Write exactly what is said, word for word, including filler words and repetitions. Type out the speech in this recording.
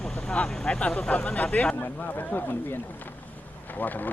อ่ะไหนตัดสดๆมาหน่อยสิ เหมือนว่าเป็นพืชหมุนเวียน เพราะว่าทางนู้น